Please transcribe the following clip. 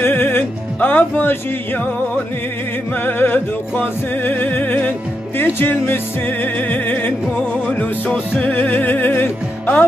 Ava jiyanê me dixwazin, diçilmisin gul û sosin.